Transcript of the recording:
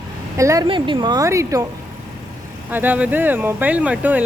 எல்லாருமே இப்படி மாறிட்டோம். அதாவது மொபைல் மட்டும்.